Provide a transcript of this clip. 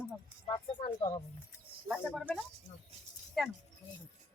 বাচ্চা স্নান করাবো। বাচ্চা করবে না কেন?